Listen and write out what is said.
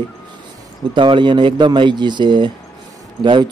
ઉતાવળી એને એકદમ આવી ગઈ છે. ગાય.